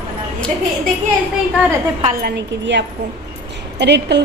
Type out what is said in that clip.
देखिए देखिए, ऐसे ही कह रहे थे फाल लाने के लिए आपको रेड कलर।